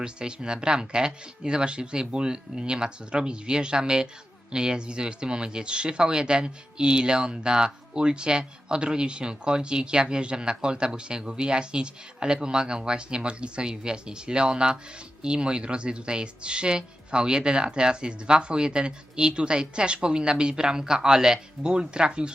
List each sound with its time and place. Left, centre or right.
0.0 s speech: centre